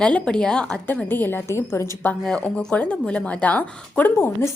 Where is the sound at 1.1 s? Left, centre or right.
Left.